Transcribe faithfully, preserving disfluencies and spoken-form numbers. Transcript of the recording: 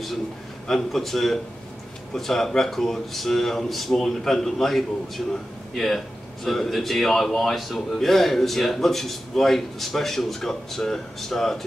And, and put uh, put out records uh, on small independent labels, you know. Yeah, so the, the D I Y sort of. Yeah, it was yeah. Uh, much as the way the Specials got uh, started.